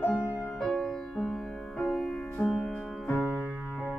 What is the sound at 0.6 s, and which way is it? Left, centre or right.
Music, centre.